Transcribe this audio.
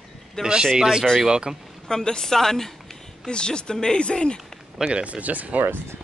The shade is very welcome. From the sun is just amazing. Look at this, it's just forest.